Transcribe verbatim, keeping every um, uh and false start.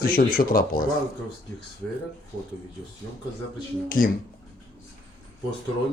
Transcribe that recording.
Що, що трапилось? В банковских сферах фото-видеосъемка запрещена. Ким? Посторонним.